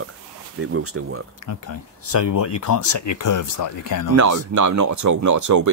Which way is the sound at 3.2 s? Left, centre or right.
Left.